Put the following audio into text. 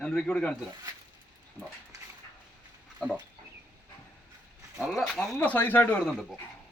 ഞാൻ ഒരിക്കൽ കൂടി കാണിച്ചു തരാം. കണ്ടോ കണ്ടോ, നല്ല നല്ല സൈസായിട്ട് വരുന്നുണ്ട് ഇപ്പോൾ.